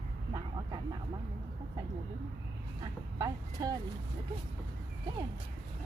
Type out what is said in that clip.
หนาวอากาศหนาวมากเลยนะต้องใส่หมวกด้วยนะอ่ะ ไป turn โอเคโอเค.